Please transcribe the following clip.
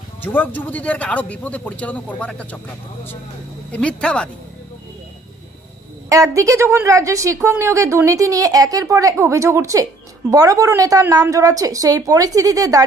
যুবক যুবতীদেরকে আরো বিপদে পরিচালনা করবার একটা চক্রান্ত হচ্ছে, এই মিথ্যাবাদী। একদিকে যখন রাজ্যের শিক্ষক নিয়োগের দুর্নীতি নিয়ে একের পর এক অভিযোগ উঠছে, বড় বড় নেতার নাম জড়াচ্ছে, সেই পরিস্থিতিতে দাঁড়িয়ে।